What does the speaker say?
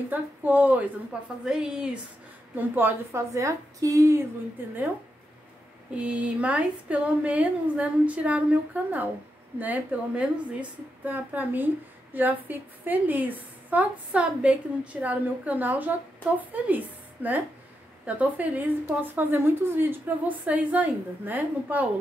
Muita coisa, não pode fazer isso, não pode fazer aquilo, entendeu? Mas pelo menos, né, não tiraram meu canal, né? Pelo menos isso tá, pra mim, já fico feliz. Só de saber que não tiraram meu canal, já tô feliz, né? Já tô feliz e posso fazer muitos vídeos pra vocês ainda, né? No Paola.